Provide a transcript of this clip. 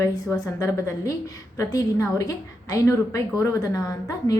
ನಿರ್ವಹಿಸುವ ಸಂದರ್ಭದಲ್ಲಿ ಪ್ರತಿದಿನ ಅವರಿಗೆ 500 ರೂಪಾಯಿ ಗೌರವಧನ ಅಂತ.